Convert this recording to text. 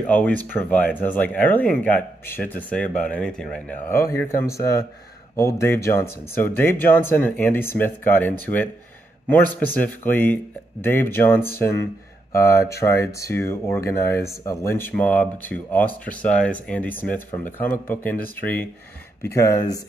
Always provides. I was like, I really ain't got shit to say about anything right now. Oh, here comes old Dave Johnson. So Dave Johnson and Andy Smith got into it. More specifically, Dave Johnson tried to organize a lynch mob to ostracize Andy Smith from the comic book industry because